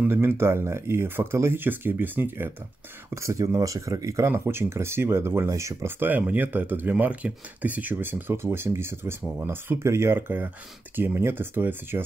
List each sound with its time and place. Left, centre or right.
0.1 s speech: right
3.2 s speech: right
4.3 s speech: right